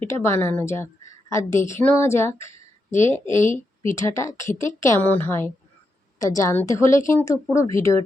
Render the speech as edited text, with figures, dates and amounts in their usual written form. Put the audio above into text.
বানানো যাক আর দেখে নেওয়া যাক যে এই পিঠাটা খেতে কেমন হয়। তা জানতে হলে কিন্তু পুরো ভিডিও।